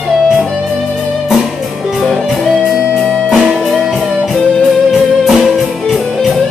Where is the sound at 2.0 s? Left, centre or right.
Centre.